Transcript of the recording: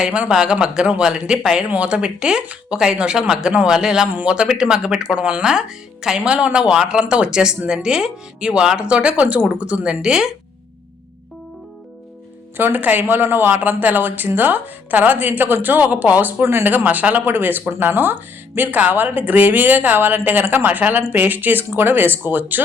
కైమాను బాగా మగ్గనివ్వాలండి. పైన మూత పెట్టి ఒక 5 నిమిషాలు మగ్గనివ్వాలి. ఇలా మూత పెట్టి మగ్గ పెట్టుకోవడం వలన కైమాలో ఉన్న వాటర్ అంతా వచ్చేస్తుందండి. ఈ వాటర్ తోటే కొంచెం ఉడుకుతుందండి. చూడండి, కైమాలో ఉన్న వాటర్ అంతా ఎలా వచ్చిందో. తర్వాత దీంట్లో కొంచెం ఒక పావు స్పూన్ నిండుగా మసాలా పొడి వేసుకుంటున్నాను. మీరు కావాలంటే గ్రేవీగా కావాలంటే కనుక మసాలాను పేస్ట్ చేసుకుని కూడా వేసుకోవచ్చు.